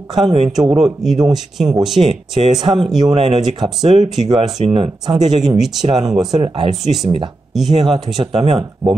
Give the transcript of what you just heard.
칸 왼쪽으로 이동시킨 곳이 제3이온화 에너지 값을 비교할 수 있는 상대적인 위치라는 것을 알 수 있습니다. 이해가 되셨다면.